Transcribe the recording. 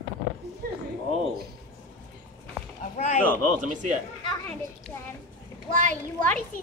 Oh. All right. Look at all those. Let me see it. I'll hand it to him. Why? You want to see?